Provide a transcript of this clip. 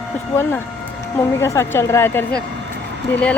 कुछ बोल ना. मम्मी के साथ चल रहा है तेरे से दिलेला.